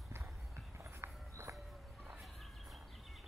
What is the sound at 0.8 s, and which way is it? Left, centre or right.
Walk, right.